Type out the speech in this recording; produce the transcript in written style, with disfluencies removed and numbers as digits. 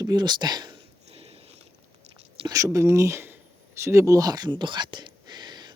Собі росте. Щоб мені сюди було гарно до хати.